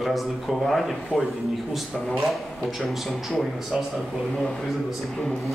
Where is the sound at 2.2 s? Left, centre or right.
Centre.